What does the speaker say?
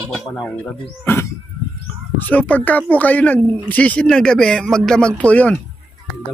Panahon gabi. So pagka po kayo nagsisid ng gabi, magdamag po yon.